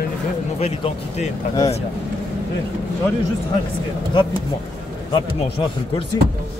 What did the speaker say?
Nouvelle identité نتاع داسيا. نوري juste حاجة صغيرة rapidement rapidement. شوف الكرسي.